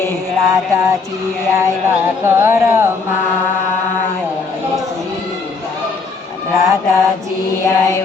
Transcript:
રાધાજી આવ્યા ઘર my, Radhaji.